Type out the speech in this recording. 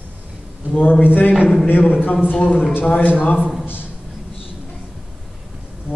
And Lord, we thank you that we've been able to come forward with our tithes and offerings.